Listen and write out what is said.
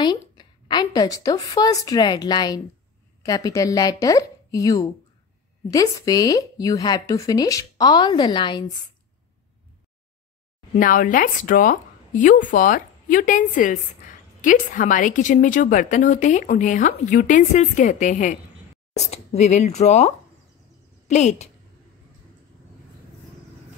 And touch the first red line. Capital letter U. This way you have to finish all the lines. Now let's draw U for utensils. Kids, हमारे kitchen में जो बर्तन होते हैं उन्हें हम utensils कहते हैं। First we will draw plate.